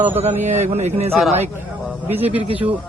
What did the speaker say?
পতাকা নিয়ে এখানে এসে মাইক বিজেপির কিছু।